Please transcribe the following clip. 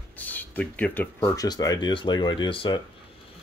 It's the gift of purchase, the Ideas, Lego Ideas set.